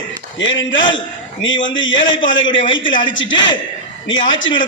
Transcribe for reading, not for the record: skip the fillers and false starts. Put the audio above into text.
ஏனென்றால் நீ வந்து ஏழை பாதைகளுடைய வயிற்றில் அடிச்சிட்டு நீ ஆட்சி.